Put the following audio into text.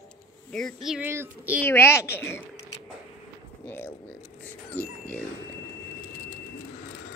Dirty Ruth, here I go. Well, let's keep going.